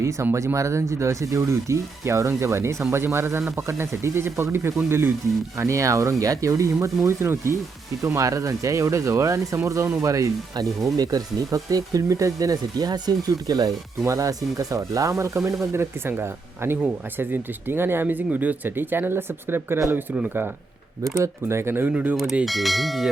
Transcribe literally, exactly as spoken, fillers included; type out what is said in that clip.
संभाजी महाराजांची दहशत एवढी होती की औरंगजेबाने संभाजी महाराजांना पकडण्यासाठी त्याची पगडी फेकून दिली होती आणि या औरंग्यात एवढी हिंमत मुळीच नव्हती की तो महाराजांच्या एवढ्या जवळ आणि समोर जाऊन उभा राहील. आणि हो, मेकर्सनी फक्त एक फिल्मी टच देण्यासाठी हा सीन शूट केला आहे. तुम्हाला हा सीन कसा वाटला, आम्हाला कमेंटमध्ये नक्की सांगा. आणि हो, अशाच इंटरेस्टिंग आणि अमेझिंग व्हिडिओजसाठी चॅनलला सबस्क्राईब करायला विसरू नका. भेटूयात पुन्हा एका नवीन व्हिडिओमध्ये. जय हिंद, जय.